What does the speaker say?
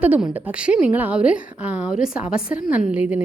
ുമുണ്ട്. പക്ഷേ നിങ്ങൾ ആ ഒരു അവസരം നല്ല രീതിയിൽ.